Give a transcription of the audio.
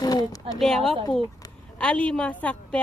ปู แปลว่าปู Alimasag แปล